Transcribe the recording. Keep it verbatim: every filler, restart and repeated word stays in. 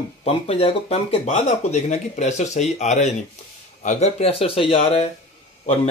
Pump में जाएगा, pump के बाद आपको देखना कि प्रेशर सही आ रहा है नहीं। अगर प्रेशर सही आ रहा है और।